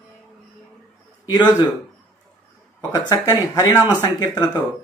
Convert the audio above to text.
ఈరోజు ఒక చక్కని హరినామ సంకీర్తనతో.